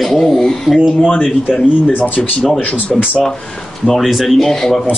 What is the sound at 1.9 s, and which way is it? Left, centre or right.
Speech, left.